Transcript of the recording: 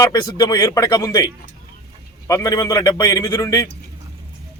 ఎంఆర్పిఎస్ ఉద్యమం ఏర్పడక ముందే 1978 నుండి.